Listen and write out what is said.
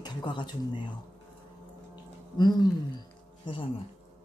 결과가 좋네요. 세상에.